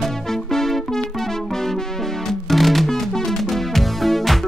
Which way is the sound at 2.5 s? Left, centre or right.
Centre.